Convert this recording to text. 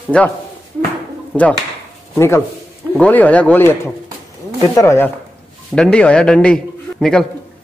जा जा निकल, गोली हो जा गोली, इत्थों तितर हो जा, डंडी हो जा डंडी, निकल।